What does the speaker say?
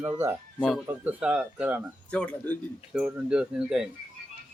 नव्हता. मग? फक्त सहा कराना. शेवटला दिवस. शेवट दिवस नाही, काही नाही.